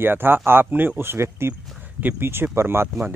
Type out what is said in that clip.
था, आपने उस व्यक्ति के पीछे परमात्मा।